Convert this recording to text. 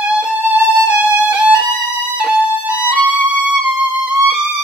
(no speech)